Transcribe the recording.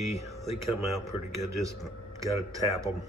They come out pretty good, just gotta tap them.